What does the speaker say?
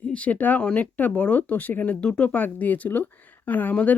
সেটা অনেকটা বড়, তো সেখানে দুটো পাক দিয়েছিল। আর আমাদের।